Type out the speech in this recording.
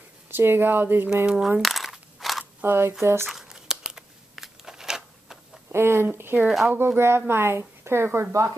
See, I got all these main ones. I like this. And here, I'll go grab my paracord bucket.